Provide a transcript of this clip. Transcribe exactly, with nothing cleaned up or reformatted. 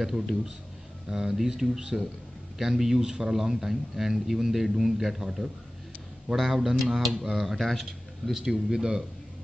Cathode tubes. Uh, these tubes uh, can be used for a long time and even they don't get hotter. What I have done, I have uh, attached this tube with a